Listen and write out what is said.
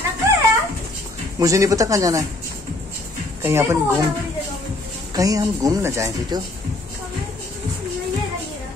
मुझे नहीं पता कहाँ जाना है। कहीं हम घूम न जाए सीटू।